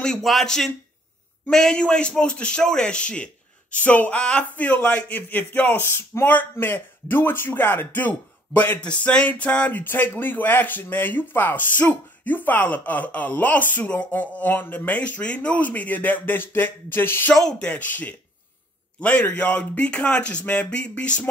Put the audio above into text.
Watching, man, you ain't supposed to show that shit. So I feel like if y'all smart, man, do what you gotta do. But at the same time, you take legal action, man. You file suit. You file a lawsuit on the mainstream news media that just showed that shit. Later, y'all. Be conscious, man. Be smart.